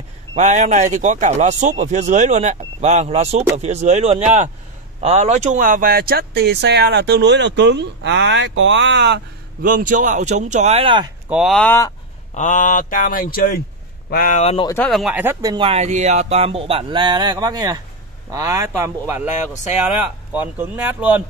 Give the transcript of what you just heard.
Và em này thì có cả loa súp ở phía dưới luôn đấy. Vâng, loa súp ở phía dưới luôn nhá. Nói chung là về chất thì xe là tương đối là cứng. Đấy, có gương chiếu hậu chống chói này, có cam hành trình. Và nội thất và ngoại thất bên ngoài thì toàn bộ bản lề này các bác nhỉ. Đấy, toàn bộ bản lề của xe đấy ạ, còn cứng nét luôn.